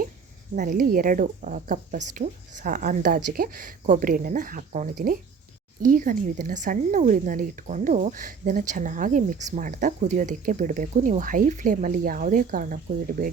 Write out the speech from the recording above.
ನಾನಿಲ್ಲಿ 2 ಕಪ್ಪಷ್ಟು ಅಂದಾಜಿಗೆ ಕೊಬ್ಬರಿ ಎಣ್ಣೆನ ಹಾಕ್ಕೊಂಡಿದ್ದೀನಿ. ಈಗ ನೀವು ಇದನ್ನು ಸಣ್ಣ ಉರಿನಲ್ಲಿ ಇಟ್ಕೊಂಡು ಇದನ್ನು ಚೆನ್ನಾಗಿ ಮಿಕ್ಸ್ ಮಾಡ್ತಾ ಕುದಿಯೋದಕ್ಕೆ ಬಿಡಬೇಕು. ನೀವು ಹೈ ಫ್ಲೇಮಲ್ಲಿ ಯಾವುದೇ ಕಾರಣಕ್ಕೂ ಇಡಬೇಡಿ.